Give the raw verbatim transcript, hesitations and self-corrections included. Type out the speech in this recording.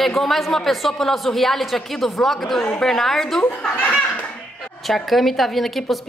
Chegou mais uma pessoa pro nosso reality aqui do vlog do Bernardo. Tia Cami tá vindo aqui pros